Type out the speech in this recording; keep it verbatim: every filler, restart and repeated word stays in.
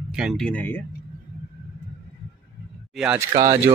Canteen है ये। ये आज का जो।